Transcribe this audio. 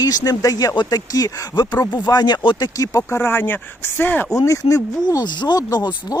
Грішним дає отакі випробування, отакі покарання. Все, у них не було жодного слова.